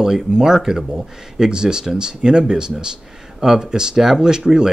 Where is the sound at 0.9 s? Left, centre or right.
Right.